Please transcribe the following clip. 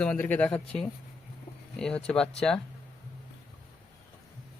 তোমাদেরকে দেখাচ্ছি, এই হচ্ছে বাচ্চা।